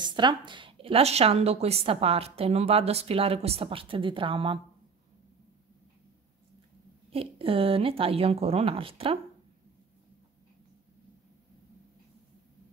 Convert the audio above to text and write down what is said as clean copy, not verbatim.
Lasciando questa parte, non vado a sfilare questa parte di trama e ne taglio ancora un'altra.